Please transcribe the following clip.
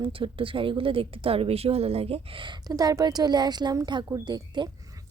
ছোট্ট শাড়িগুলো দেখতে তো আরও বেশি ভালো লাগে। তো তারপরে চলে আসলাম ঠাকুর দেখতে।